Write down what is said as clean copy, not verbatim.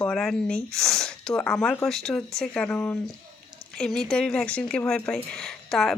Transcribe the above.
করার নেই। তো আমার কষ্ট হচ্ছে, কারণ এমনিতে আমি ভ্যাকসিনকে ভয় পাই, তা।